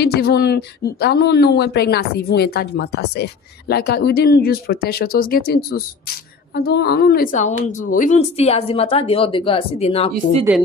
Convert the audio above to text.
Didn't even, I don't know when pregnancy even entered the matter sef. Like, we didn't use protection. It was getting too, I don't know what I want to do. Even still, as the matter dey hot dey go, I see the knack. You see the.